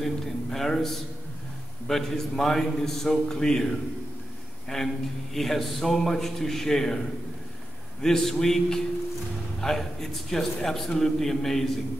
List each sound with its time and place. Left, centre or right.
0.0 s a sound: centre
1.9 s a man's voice: centre
8.0 s a man's voice: centre